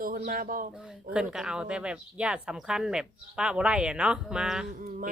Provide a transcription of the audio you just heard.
โตเพิ่นมาบ่ โดย เพิ่นก็เอาแต่แบบญาติสำคัญแบบป้าบ่ได้อะเนาะมา มา